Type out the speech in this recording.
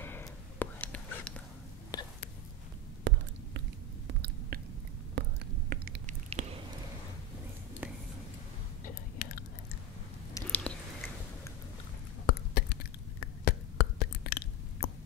Buenas noches. Bonne nuit, bonne nuit, bonne nuit. Gute Nacht, gute Nacht.